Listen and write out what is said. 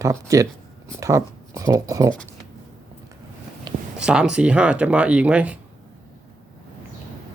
/7/66 345จะมาอีกไหม